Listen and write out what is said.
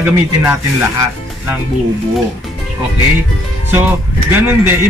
Gamitin natin lahat ng buo-buo. Okay? So, ganun din.